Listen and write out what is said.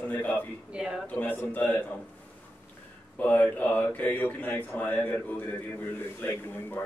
है काफी, तो मैं सुनता रहता हूँ। But karaoke nights हमारे यहाँ घर पे होती रहती है। We're like doing.